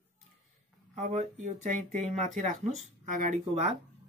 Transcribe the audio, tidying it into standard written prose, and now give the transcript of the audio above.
अब यो चाहिँ त्यही माथि राख्नुस् अगाडिको भाग।